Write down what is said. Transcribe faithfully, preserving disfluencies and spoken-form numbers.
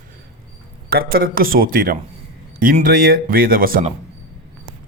கர்த்தருக்கு சோத்திரம். இன்றைய வேதவசனம்.